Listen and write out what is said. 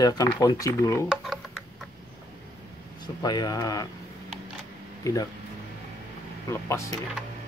Saya akan kunci dulu supaya tidak lepas ya.